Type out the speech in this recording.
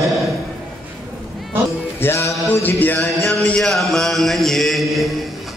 Biakudi bia nyama ya manganye.